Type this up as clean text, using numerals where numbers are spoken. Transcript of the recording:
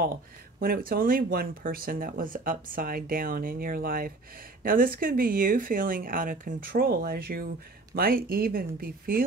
When it was only one person that was upside down in your life. Now, this could be you feeling out of control, as you might even be feeling.